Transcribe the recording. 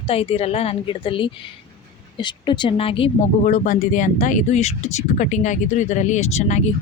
ಇದ್ದೀರಲ್ಲ, ನನ್ನ ಗಿಡದಲ್ಲಿ ಎಷ್ಟು ಚೆನ್ನಾಗಿ ಮೊಗ್ಗುಗಳು ಬಂದಿದೆ ಅಂತ. ಇದು ಇಷ್ಟು ಚಿಕ್ಕ ಕಟಿಂಗ್ ಆಗಿದ್ರು ಇದರಲ್ಲಿ ಎಷ್ಟು ಚೆನ್ನಾಗಿ.